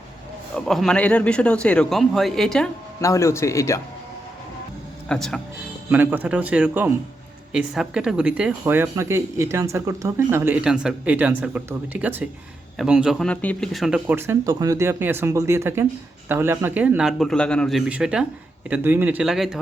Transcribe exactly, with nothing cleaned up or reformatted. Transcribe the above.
মানে এটার বিষয়টা হচ্ছে এরকম, হয় এটা না হলে হচ্ছে এটা। আচ্ছা, মানে কথাটা হচ্ছে এরকম, এই সাব ক্যাটাগরিতে হয় আপনাকে এটা আনসার করতে হবে, না হলে এটা আনসার এটা আনসার করতে হবে, ঠিক আছে? এবং যখন আপনি অ্যাপ্লিকেশনটা করছেন তখন যদি আপনি অ্যাসেম্বল দিয়ে থাকেন তাহলে আপনাকে নাট বল্টু লাগানোর যে বিষয়টা, এটা দুই মিনিটে লাগাইতে হয়।